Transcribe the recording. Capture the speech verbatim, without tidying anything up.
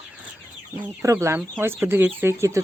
проблем. Ось подивіться, які тут.